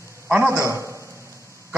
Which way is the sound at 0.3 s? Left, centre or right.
Right.